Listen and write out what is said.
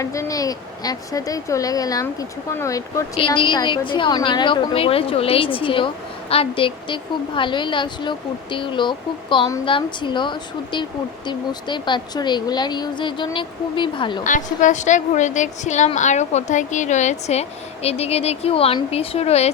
তার জন্য একসাথেই চলে গেলাম। কিছুক্ষণ ওয়েট করছিলাম, তারপর এদিকে দেখছি অনেক দেখি মারা টোটো রকমের করে চলে এসেছে। কুর্তিই ছিল আর দেখতে খুব ভালোই লাগছিল কুর্তিগুলো, খুব কম দাম ছিল। সুতির কুর্তি, বুঝতেই পারছো, রেগুলার ইউজের জন্য খুবই ভালো। আশেপাশটায় ঘুরে দেখছিলাম আরও কোথায় কি রয়েছে। এদিকে দেখি ওয়ান পিসও রয়েছে।